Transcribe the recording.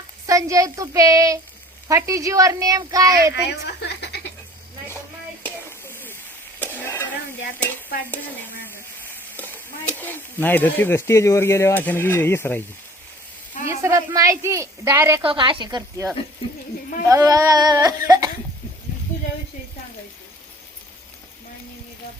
Sanjay Tupe, what is your name? काय आहे तुमचं? नको, राहून दे आता, एक पाठ झालाय माझा. नाही तर तिथं स्टेजवर गेल्यावर अचानक इसरायची. इसरत नाही ती, डायरेक्ट अशी करते. तुझ्याविषयी सांगायचं. My name is.